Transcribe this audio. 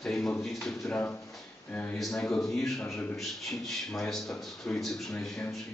Tej modlitwy, która jest najgodniejsza, żeby czcić majestat Trójcy Przenajświętszej.